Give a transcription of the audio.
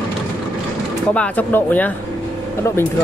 Có 3 tốc độ nhá. Tốc độ bình thường.